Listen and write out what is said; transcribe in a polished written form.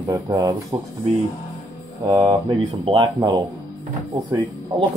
But this looks to be maybe some black metal. We'll see. I'll look.